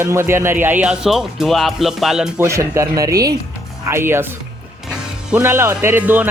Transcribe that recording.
जन्म देणारी आई असो किंवा आपलं पालन पोषण करणारी आई असो. कुणाला होत्या रे दोन?